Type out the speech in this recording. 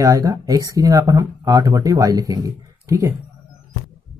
आएगा, x की जगह पर हम 8 बटे y लिखेंगे, ठीक है।